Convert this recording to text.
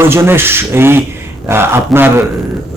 প্রয়োজনে এই আপনার।